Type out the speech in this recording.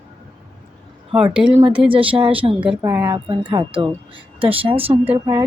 हॉटेलमध्ये जशा शंकरपाळ्या आपण खातो तशा शंकरपाळ्या.